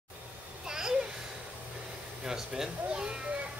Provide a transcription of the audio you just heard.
You want to spin? Yeah.